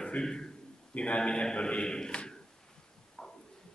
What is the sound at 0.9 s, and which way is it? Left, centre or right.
A man's voice, left.